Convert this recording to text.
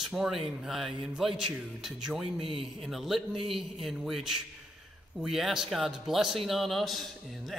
This morning, I invite you to join me in a litany in which we ask God's blessing on us in